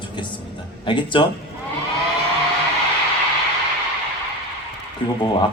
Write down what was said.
좋겠습니다. 알겠죠? 그리고 뭐.